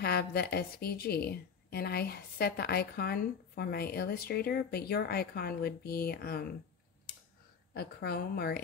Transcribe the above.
Have the SVG, and I set the icon for my Illustrator, but your icon would be a Chrome or